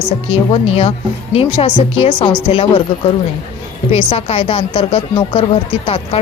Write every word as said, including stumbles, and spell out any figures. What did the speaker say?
शासकीय व निय निमशासकीय संस्थेला वर्ग करू नये. पेसा कायदा अंतर्गत नोकर भरती तात्काळ.